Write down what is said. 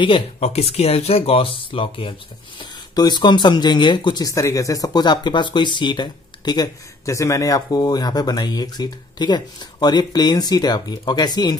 ठीक है, और किसकी हेल्प से? गॉस लॉ की हेल्प से। तो इसको हम समझेंगे कुछ इस तरीके से। सपोज आपके पास कोई सीट है, ठीक है, जैसे मैंने आपको यहाँ पे बनाई है एक सीट, ठीक है, और ये प्लेन सीट है आपकी, और कैसी?